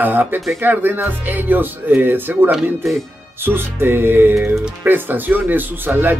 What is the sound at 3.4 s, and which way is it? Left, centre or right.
Speech, right.